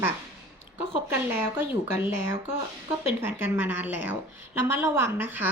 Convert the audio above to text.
แบบ ก็คบกันแล้วก็อยู่กันแล้วก็เป็นแฟนกันมานานแล้วระมัดระวังนะคะ